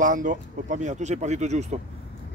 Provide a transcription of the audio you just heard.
Colpa mia, tu sei partito giusto.